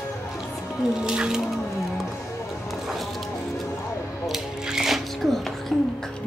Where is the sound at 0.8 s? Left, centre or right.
Centre.